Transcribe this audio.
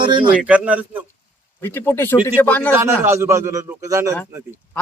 जीव हे करणारच ना. भीतीपोटी शेवटी ते बांधणारच भीतीपोटी जाणार ना. आजूबाजूला लोक जाणारच ना ते.